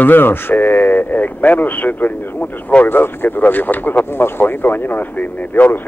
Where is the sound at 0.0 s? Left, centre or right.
Left.